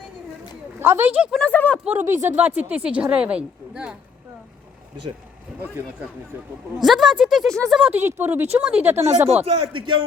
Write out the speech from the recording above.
А ви йдіть на завод поробіть за 20 тисяч гривень. Біжи. За 20 тисяч на завод ідіть поробіть. Чому не йдете на завод? Контрактник, я.